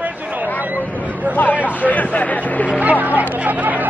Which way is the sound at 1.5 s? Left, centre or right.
Right.